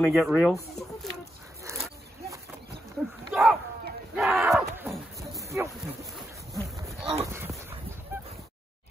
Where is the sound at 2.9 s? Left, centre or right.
Centre.